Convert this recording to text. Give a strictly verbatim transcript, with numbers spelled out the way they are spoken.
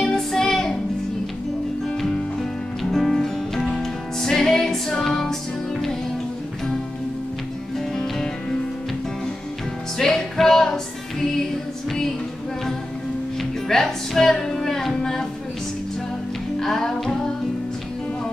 In the sand with you, sang songs till the rain would come. Straight across the fields we would run. You wrapped a sweater around my first guitar. I walked you home.